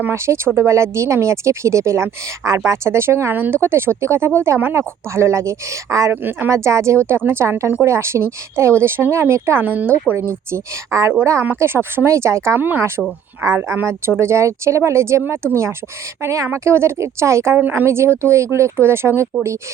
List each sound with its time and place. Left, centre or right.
0.1 s speech: right
6.1 s a woman's voice: right
6.5 s speech: right
7.1 s speech: right
9.6 s a woman's voice: right
10.1 s speech: right
12.1 s speech: right
12.5 s a woman's voice: right
13.4 s speech: right
17.6 s a woman's voice: right
17.8 s speech: right